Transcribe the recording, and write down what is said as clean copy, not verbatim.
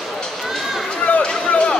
올라와, 위로 올라와.